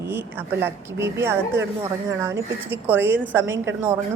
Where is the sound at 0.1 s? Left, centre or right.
Centre.